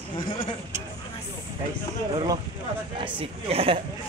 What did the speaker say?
Guys, dulu. Asik.